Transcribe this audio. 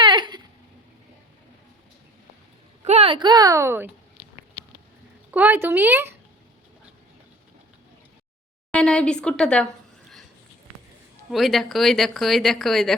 কই কই কই তুমি? না, বিস্কুটটা দাও। ওই দেখো, ওই দেখো, ওই দেখো, ওই দেখো।